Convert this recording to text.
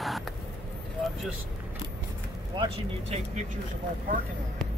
Well, I'm just watching you take pictures of our parking lot.